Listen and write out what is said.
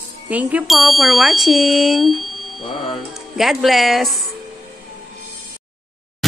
Thank you po for watching. Bye. God bless.